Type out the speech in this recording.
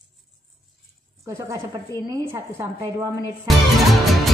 Gosokkan seperti ini 1-2 menit saja.